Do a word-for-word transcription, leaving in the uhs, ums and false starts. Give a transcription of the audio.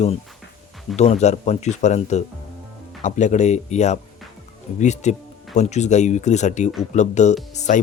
जून दोन हजार पंचवीसपर्यंत आपल्याकडे या वीस ते पंचवीस गायी विक्रीसाठी उपलब्ध. साई.